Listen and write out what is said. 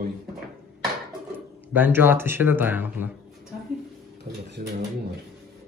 Bence o ateşe de dayanıklı. Tabii. Tabii ateşe dayanıklı bunlar.